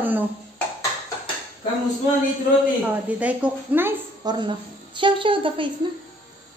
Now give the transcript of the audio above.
No? Come, Usman, eat roti. Oh, did I cook nice or no? Show the face na.